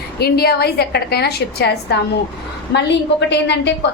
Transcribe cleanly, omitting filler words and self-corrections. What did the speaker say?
India wise ఎక్కడికైనా ship చేస్తాము. మళ్ళీ ఇంకొకటి ఏంటంటే